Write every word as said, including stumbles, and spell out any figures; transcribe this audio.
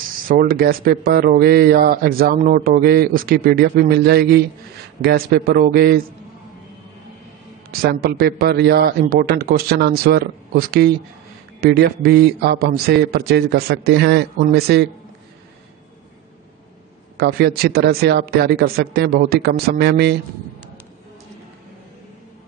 Sold gas paper हो गए या एग्ज़ाम नोट हो गए, उसकी P D F भी मिल जाएगी। गैस पेपर हो गए, सैम्पल पेपर या important question answer, उसकी P D F भी आप हमसे परचेज कर सकते हैं। उनमें से काफ़ी अच्छी तरह से आप तैयारी कर सकते हैं बहुत ही कम समय में।